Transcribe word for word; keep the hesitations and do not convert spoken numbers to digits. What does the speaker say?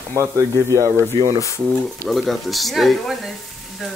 I'm about to give y'all a review on the food. Rella got the steak. You're not doing this. The